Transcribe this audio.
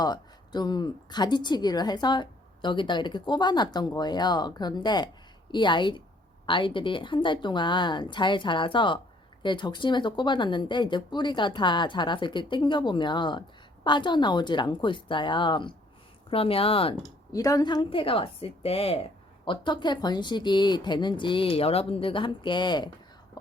좀 가지치기를 해서 여기다가 이렇게 꼽아놨던 거예요. 그런데 이 아이들이 한 달 동안 잘 자라서 적심해서 꼽아놨는데 이제 뿌리가 다 자라서 이렇게 당겨보면 빠져나오질 않고 있어요. 그러면 이런 상태가 왔을 때 어떻게 번식이 되는지 여러분들과 함께